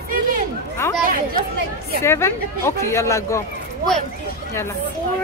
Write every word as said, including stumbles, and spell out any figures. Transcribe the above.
Seven. Huh? Seven. Okay, يلا go. Wait. يلا.